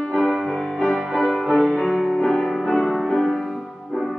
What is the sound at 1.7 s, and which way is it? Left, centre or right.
Music, centre.